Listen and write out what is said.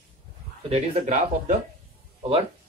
So that is the graph of the our.